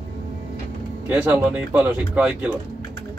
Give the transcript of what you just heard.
Kesällä on niin paljon sit kaikilla.